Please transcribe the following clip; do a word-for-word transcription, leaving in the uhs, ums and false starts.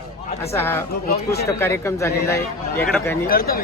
असा हा उत्कृष्ट कार्यक्रम झालेला आहे या ठिकाणी.